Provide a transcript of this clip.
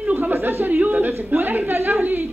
15 يوم وإحنا الأهلي.